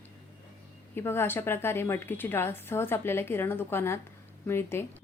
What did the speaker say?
ही बघा, अशा प्रकारे मटकीची डाळ सहज आपल्याला किराणा दुकानात मिळते.